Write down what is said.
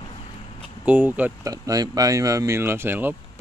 Kuukautta tai päivää, milloin se loppuu.